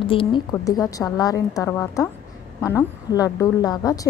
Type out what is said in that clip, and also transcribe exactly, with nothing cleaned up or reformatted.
దీన్ని కొద్దిగా చల్లారిన తర్వాత మనం లడ్డూల్లాగా.